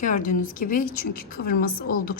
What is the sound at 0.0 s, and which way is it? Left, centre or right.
A woman's voice, left.